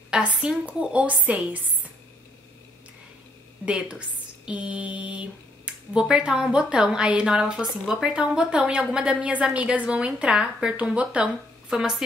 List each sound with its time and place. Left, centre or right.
0.4 s speech: centre
3.6 s a woman's voice: centre